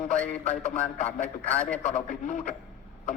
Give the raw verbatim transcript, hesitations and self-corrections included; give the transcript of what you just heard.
ใบใบประมาณสามใบสุดท้ายเนี่ยตอนเราบินรูดอะมัน